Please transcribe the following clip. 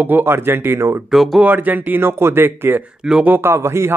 डोगो Argentino को देख के लोगों का वही।